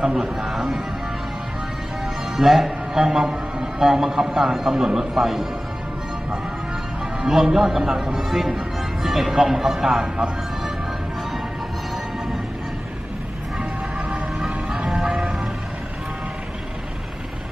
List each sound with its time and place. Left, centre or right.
0.0 s a sound: centre
2.3 s speech: centre
7.2 s speech: centre
13.6 s vehicle: right
14.4 s music: centre